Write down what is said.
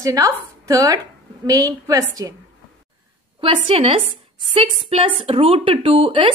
Of third main question. Question is 6 plus root 2 is.